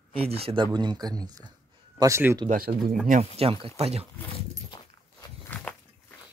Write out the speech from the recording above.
Иди сюда, будем кормиться. Пошли туда, сейчас будем тямкать, пойдем.